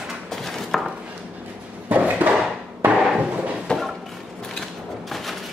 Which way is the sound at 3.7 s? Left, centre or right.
Centre.